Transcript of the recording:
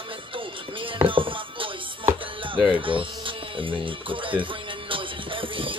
There it goes. And then you put this.